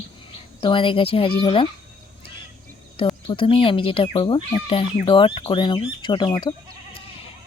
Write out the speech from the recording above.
তোমাদের কাছে হাজির হলাম। তো প্রথমেই আমি যেটা করব, একটা ডট করে নেব ছোটো মতো।